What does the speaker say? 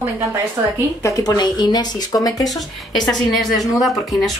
Me encanta esto de aquí, que aquí pone Inesis come quesos. Esta es Inés desnuda porque Inés